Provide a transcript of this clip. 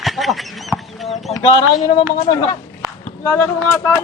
Ang gara nyo naman mga noy. Lalaro nga tayo.